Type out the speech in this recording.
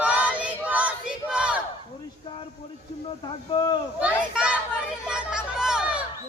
লিখবো, শিখবো। পরিষ্কার পরিচ্ছন্ন থাকবো। পরিষ্কার পরিচ্ছন্ন থাকবো।